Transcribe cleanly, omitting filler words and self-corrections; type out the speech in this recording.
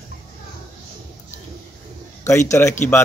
कई तरह की बात।